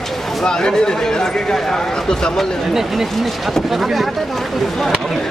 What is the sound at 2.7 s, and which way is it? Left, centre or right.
Speech, centre.